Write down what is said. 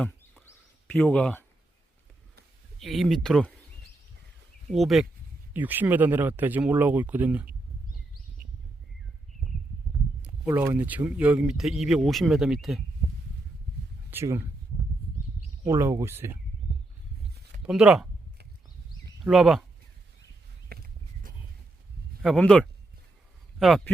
비호가 이 밑으로 560m 내려갔다 지금 올라오고 있거든요. 올라오고 있는데 지금 여기 밑에 250m 밑에 지금 올라오고 있어요. 범돌아, 일로 와봐. 야, 범돌. 야,